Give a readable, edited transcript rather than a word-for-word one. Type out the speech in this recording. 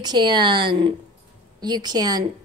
You can